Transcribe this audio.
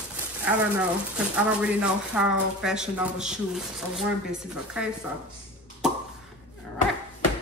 I don't know, because I don't really know how Fashion Nova shoes are run business, okay? So, all right.